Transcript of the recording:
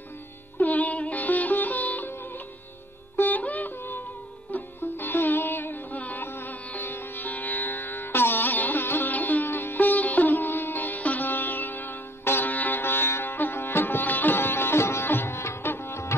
(no speech)